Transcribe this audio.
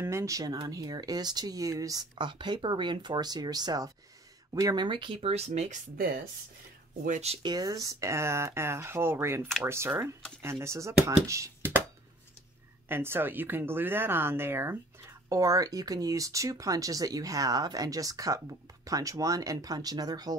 Mention on here is to use a paper reinforcer yourself. We Are Memory Keepers makes this, which is a hole reinforcer, and this is a punch. And so you can glue that on there, or you can use two punches that you have and just cut, punch one and punch another hole.